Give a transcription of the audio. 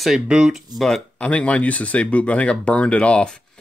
Say boot, but I think mine used to say boot, but I think I burned it off.